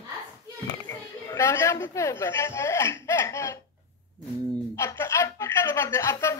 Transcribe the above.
Kahvem buz oldu. At bakalım hadi atamıyor.